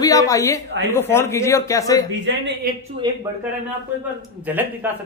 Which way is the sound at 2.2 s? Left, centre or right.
Right.